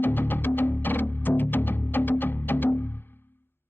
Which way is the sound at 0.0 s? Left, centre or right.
Left.